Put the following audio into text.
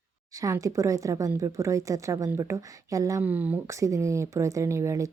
ಶಾಂತಿ ಪುರೋಹಿತರ ಹತ್ರ ಬಂದ್ಬಿಟ್ಟು, ಎಲ್ಲ ಮುಗಿಸಿದ್ದೀನಿ ಪುರೋಹಿತರೆ, ನೀವು ಹೇಳಿದ.